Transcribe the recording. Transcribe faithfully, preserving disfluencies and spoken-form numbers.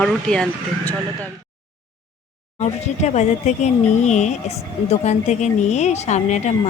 পাউরুটি আনতে। চলো তাহলে। পাউরুটিটা বাজার থেকে নিয়ে, দোকান থেকে নিয়ে সামনে একটা।